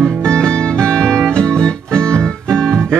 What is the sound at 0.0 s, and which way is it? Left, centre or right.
Music, centre.